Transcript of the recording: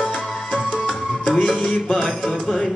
दुई बाटो।